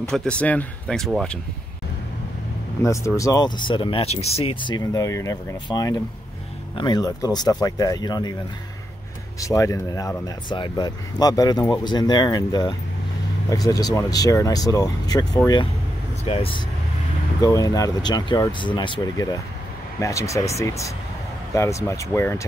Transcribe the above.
And put this in. Thanks for watching. And that's the result, a set of matching seats, even though you're never going to find them. I mean, look, little stuff like that, you don't even slide in and out on that side, but a lot better than what was in there. And like I said, just wanted to share a nice little trick for you. These guys go in and out of the junkyards. This is a nice way to get a matching set of seats without as much wear and tear.